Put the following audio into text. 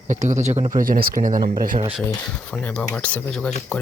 ব্যক্তিগত যে কোনো প্রয়োজনে স্ক্রিনে দেওয়া নম্বরে সরাসরি ফোনে বা হোয়াটসঅ্যাপে যোগাযোগ করে।